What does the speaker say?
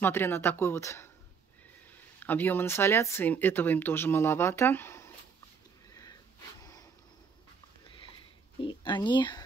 Смотря на такой вот объем инсоляции, этого им тоже маловато. И они